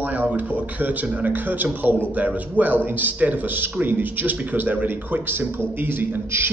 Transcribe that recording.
Why I would put a curtain and a curtain pole up there as well instead of a screen is just because they're really quick, simple, easy and cheap.